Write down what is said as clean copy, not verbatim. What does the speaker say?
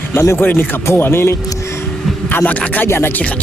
Na mimi kweli nikapoa nini. Akaja anacheka.